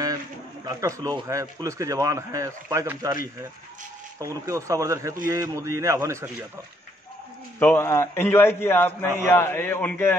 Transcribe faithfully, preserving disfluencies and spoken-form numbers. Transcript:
Doctors लोग हैं, police के जवान हैं, सफाई कर्मचारी हैं, तो उनके उत्साहवर्धन हेतु ये मोदी जी ने आह्वान इसका किया था। तो एंजॉय किया आपने या ये उनके?